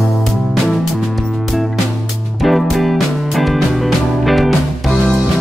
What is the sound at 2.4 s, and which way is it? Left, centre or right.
Music, centre.